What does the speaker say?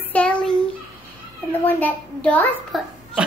Silly. And the one that does put.